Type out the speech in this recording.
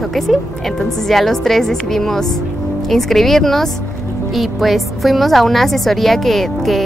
Que sí. Entonces ya los tres decidimos inscribirnos y pues fuimos a una asesoría que